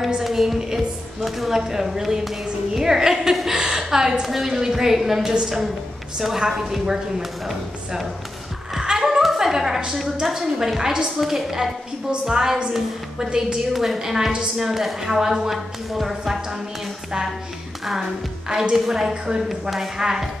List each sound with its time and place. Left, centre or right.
0.2 s music: centre
1.2 s a woman's voice: centre
8.7 s a sound: centre
9.2 s music: centre
10.2 s a woman's voice: centre
14.6 s a woman's voice: centre
18.5 s a woman's voice: centre